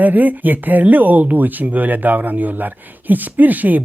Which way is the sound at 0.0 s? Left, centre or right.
Right.